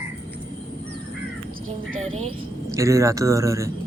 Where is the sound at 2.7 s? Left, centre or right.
Centre.